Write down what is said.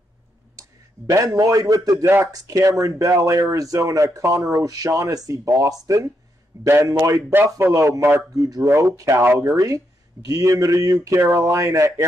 Ben Lloyd with the Ducks, Cameron Bell, Arizona, Connor O'Shaughnessy, Boston, Ben Lloyd, Buffalo, Mark Goudreau, Calgary, Guillaume Rioux, Carolina,